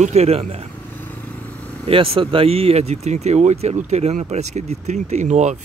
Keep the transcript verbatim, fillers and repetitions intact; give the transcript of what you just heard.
Luterana. Essa daí é de trinta e oito e a luterana parece que é de trinta e nove.